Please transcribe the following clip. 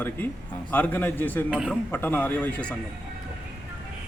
వారికి ఆర్గనైజ్ చేసేది మాత్రం పట్టణ ఆర్యవైశ్య సంఘం.